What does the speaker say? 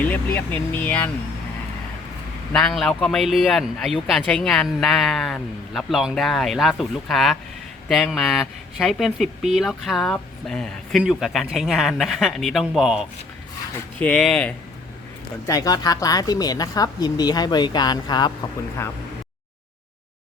เรียบๆเนียนๆนั่งแล้วก็ไม่เลื่อน อายุการใช้งานนาน รับรองได้ ล่าสุดลูกค้า แจ้งมาใช้เป็น 10 ปีแล้วครับขึ้นอยู่กับการใช้งานนะ อันนี้ต้องบอก โอเค สนใจก็ทักร้าน Ultimate นะครับ ยินดีให้บริการครับ ขอบคุณครับ